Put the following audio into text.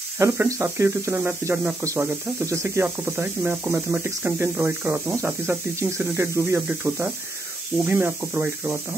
Hello friends, आपके YouTube channel math wizard में आपका स्वागत है। तो जैसे कि आपको पता है कि मैं आपको mathematics content provide करवाता हूँ, साथ ही साथ टीचिंग से रिलेटेड जो भी अपडेट होता है वो भी मैं आपको प्रोवाइड करवाता हूँ।